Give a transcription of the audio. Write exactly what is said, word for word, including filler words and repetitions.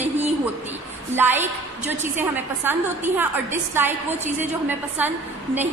नहीं होती। लाइक जो चीज़ें हमें पसंद होती हैं और डिसलाइक वो चीज़ें जो हमें पसंद नहीं।